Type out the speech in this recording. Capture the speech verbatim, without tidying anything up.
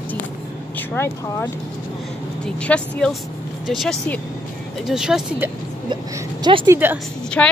Tripod, the trusty, the trusty, the trusty, the trusty dusty tripod.